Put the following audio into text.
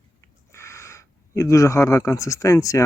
І дуже гарна консистенція.